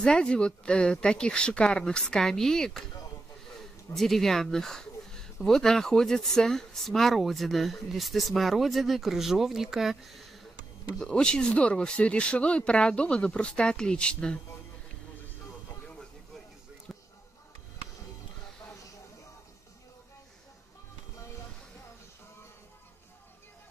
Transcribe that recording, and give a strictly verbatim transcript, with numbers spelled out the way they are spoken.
Сзади вот э, таких шикарных скамеек деревянных вот находится смородина. Листы смородины, крыжовника. Очень здорово все решено и продумано, просто отлично.